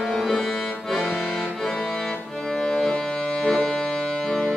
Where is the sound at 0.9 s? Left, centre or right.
Centre.